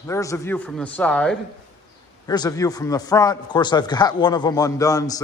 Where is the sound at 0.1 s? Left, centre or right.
Centre.